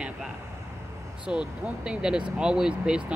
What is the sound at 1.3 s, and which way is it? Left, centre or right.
Speech, right.